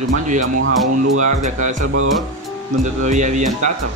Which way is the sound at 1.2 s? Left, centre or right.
Right.